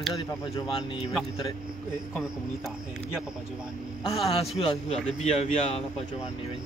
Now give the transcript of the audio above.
Di Papa Giovanni 23. No, come comunità, via Papa Giovanni. Ah, scusate, via Papa Giovanni.